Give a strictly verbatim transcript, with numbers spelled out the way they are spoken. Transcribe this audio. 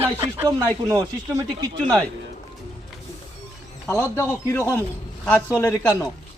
নাই, সিস্টেম নাই, কোনো সিস্টেমেটিক কিচ্ছু নাই। হালত দেখো কিরকম কাজ চলে কেন।